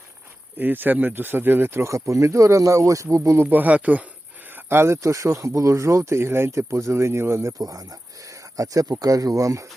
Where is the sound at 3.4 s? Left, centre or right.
Right.